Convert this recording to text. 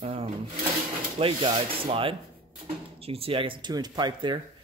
blade guide slide. As you can see, I got some 2-inch pipe there.